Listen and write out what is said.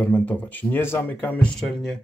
Fermentować. Nie zamykamy szczelnie.